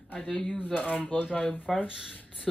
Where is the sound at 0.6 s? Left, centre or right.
Left.